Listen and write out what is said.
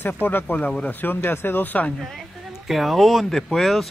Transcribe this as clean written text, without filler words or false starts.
Gracias por la colaboración de hace 2 años, que aún después de 2